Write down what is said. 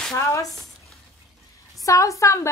Saus sambal.